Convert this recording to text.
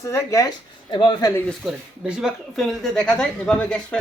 যে গ্যাস এভাবে ফেলে ইউজ করে, বেশিরভাগ ফ্যামিলিতে দেখা যায় এভাবে গ্যাস।